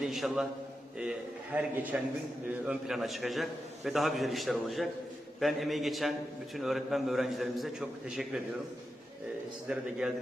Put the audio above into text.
İnşallah her geçen gün ön plana çıkacak ve daha güzel işler olacak. Ben emeği geçen bütün öğretmen ve öğrencilerimize çok teşekkür ediyorum. Sizlere de geldiğiniz.